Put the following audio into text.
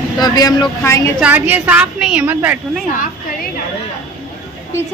तो अभी हम लोग खाएंगे चाट। ये साफ नहीं है, मत बैठो ना, साफ करेगा।